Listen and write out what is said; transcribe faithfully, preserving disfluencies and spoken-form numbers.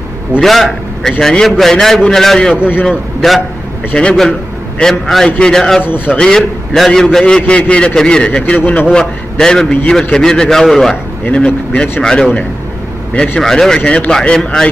وده عشان يبقى هنا قلنا لازم يكون شنو ده؟ عشان يبقى M I K ده أصغر صغير لازم يبقى A K K ده كبير. عشان كده قلنا هو دايما بنجيب الكبير ده في أول واحد، يعني بنقسم عليه، نحن بنقسم عليه عشان يطلع M I.